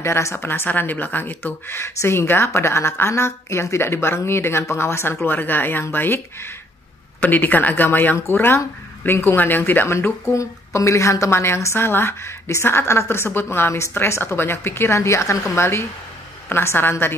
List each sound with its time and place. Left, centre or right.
0.0 s speech: left
10.3 s speech: left